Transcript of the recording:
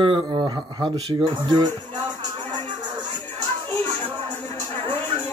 Or how does she go do it?